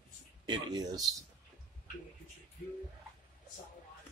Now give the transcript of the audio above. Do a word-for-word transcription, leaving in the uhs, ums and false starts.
It is.